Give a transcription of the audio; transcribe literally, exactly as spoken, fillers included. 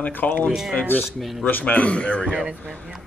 I call them? Yeah. Risk, risk management. Risk management, there we go. Management, yeah.